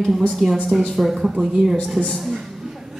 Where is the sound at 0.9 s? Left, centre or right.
Centre.